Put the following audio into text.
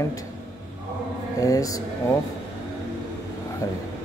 S of Hari.